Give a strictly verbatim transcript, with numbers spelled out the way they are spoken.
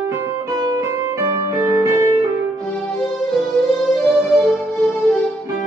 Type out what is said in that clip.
(no speech)